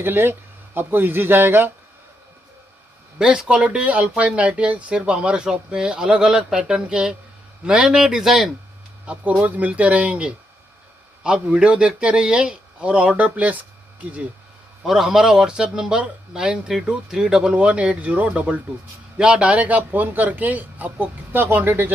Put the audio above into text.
के लिए आपको इजी जाएगा। Best quality Alpine nightie सिर्फ हमारे शॉप में अलग अलग पैटर्न के नए नए डिज़ाइन आपको रोज़ मिलते रहेंगे। आप वीडियो देखते रहिए और ऑर्डर प्लेस कीजिए। और हमारा व्हाट्सएप नंबर 9323118022 या डायरेक्ट आप फ़ोन करके आपको कितना क्वांटिटी।